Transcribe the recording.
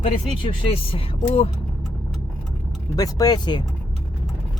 Пересвідчившись у безпеці.